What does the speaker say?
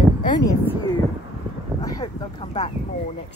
Only a few. I hope they'll come back more next